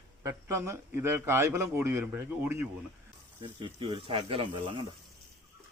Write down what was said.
പെട്ടെന്ന് ഇത് കായ്ഫലം കൂടി വരുമ്പോഴേക്ക് ഒടിഞ്ഞു പോകുന്നു. ഇതിന് ചുറ്റും ഒരു ശകലം വെള്ളം കണ്ടോ.